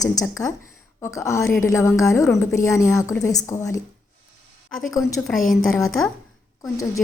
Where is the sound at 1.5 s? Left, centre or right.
Left.